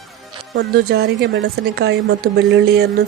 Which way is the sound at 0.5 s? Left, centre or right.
Right.